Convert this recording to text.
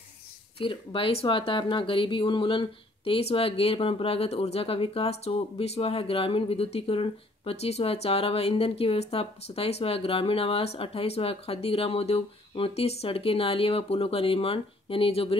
फिर 22वां आता है अपना गरीबी उन्मूलन, 23वां है गैर परंपरागत ऊर्जा का विकास, 24वां है ग्रामीण विद्युतीकरण, 25वां है चारा व ईंधन की व्यवस्था, 27वां है ग्रामीण आवास, 28वां है खादी ग्रामोद्योग, 29 सड़कें नालियां व पुलों का निर्माण, यानी जो।